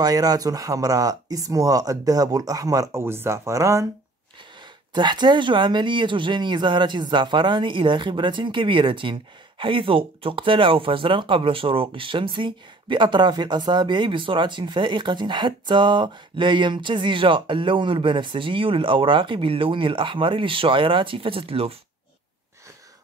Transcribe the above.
شعيرات حمراء اسمها الذهب الأحمر أو الزعفران. تحتاج عملية جني زهرة الزعفران إلى خبرة كبيرة، حيث تقتلع فجرا قبل شروق الشمس بأطراف الأصابع بسرعة فائقة حتى لا يمتزج اللون البنفسجي للأوراق باللون الأحمر للشعيرات فتتلف.